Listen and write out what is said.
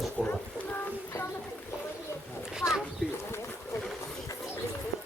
Школа.